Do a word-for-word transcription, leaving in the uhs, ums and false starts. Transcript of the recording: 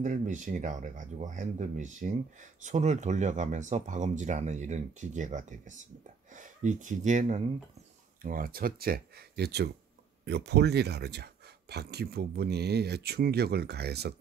Handle maching이라고 그래가지고 hand maching, 손을 돌려가면서 박음질하는 이런 기계가 되겠습니다. 이 기계는 어, 첫째, 이쪽 요 pulley라 그러죠. 바퀴 부분이 충격을 가해서.